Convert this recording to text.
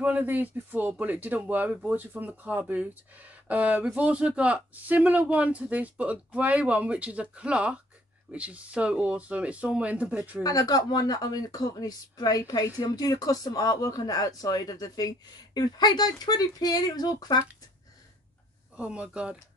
One of these before, but it didn't work. We bought it from the car boot. We've also got similar one to this, but a grey one, which is a clock, which is so awesome. It's somewhere in the bedroom. And I got one that I'm in the company spray painting. I'm doing a custom artwork on the outside of the thing. It was paid like 20p and it was all cracked. Oh my god.